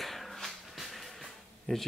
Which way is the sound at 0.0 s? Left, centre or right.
Centre.